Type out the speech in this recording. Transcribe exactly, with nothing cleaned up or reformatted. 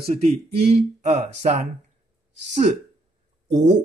是第一、二、三、四、五。